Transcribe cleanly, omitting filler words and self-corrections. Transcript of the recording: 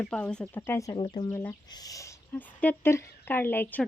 पाऊस आता काय सांगू तुम्हाला. त्यात तर काढला एक छोटा.